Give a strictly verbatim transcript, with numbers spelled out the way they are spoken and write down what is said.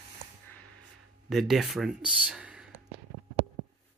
The difference.